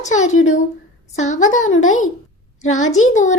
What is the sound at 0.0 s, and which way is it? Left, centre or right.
A woman's voice, left.